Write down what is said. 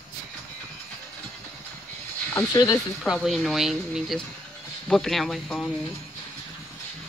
I'm sure this is probably annoying, me just whipping out my phone.